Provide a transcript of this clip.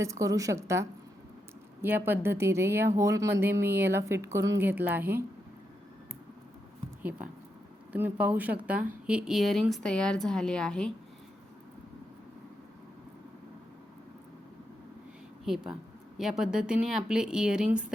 करू शकता. या पद्धतीने या होलमध्ये मी याला फिट करून घेतला आहे. हे पहा, तुम्ही पाहू शकता हे इयरिंग्स तयार झाले आहे. हे पहा, या पद्धतीने आपले इयरिंग्स.